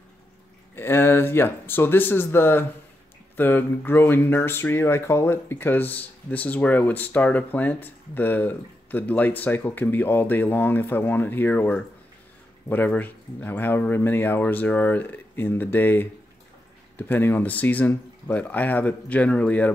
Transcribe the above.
Yeah, so this is the growing nursery, I call it, because this is where I would start a plant. The light cycle can be all day long if I want it here, or whatever, however many hours there are in the day, depending on the season. But I have it generally at